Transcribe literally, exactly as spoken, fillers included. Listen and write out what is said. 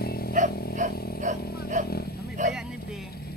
Kami ba yan ni B?